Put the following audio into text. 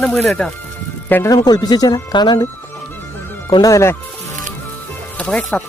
വീണ് കേട്ടാ. രണ്ടെണ്ണം നമുക്ക് ഒളിപ്പിച്ച് വെച്ചാ കാണാണ്ട് കൊണ്ടുപോയല്ലേ. അപ്പൊ guys,